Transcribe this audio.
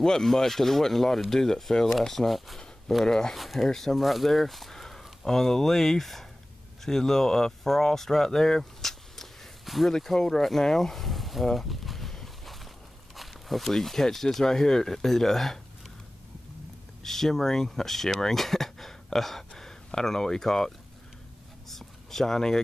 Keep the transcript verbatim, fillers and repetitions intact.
Wasn't much because there wasn't a lot of dew that fell last night, but uh, there's some right there on the leaf. See a little uh, frost right there. Really cold right now. Uh, hopefully you catch this right here. It uh, shimmering, not shimmering. uh, I don't know what you call it. It's shining, I